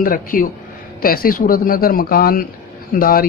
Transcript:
रखी हो, तो ऐसी सूरत में अगर मकानदार।